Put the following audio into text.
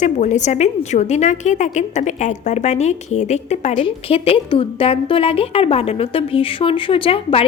বলে যাবেন। যদি না খেয়ে থাকেন তবে একবার বানিয়ে খেয়ে দেখতে পারেন, খেতে দুর্দান্ত লাগে আর বানানো তো ভীষণ সোজা। বাড়ি।